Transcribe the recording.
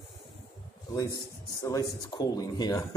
At least it's cool in here.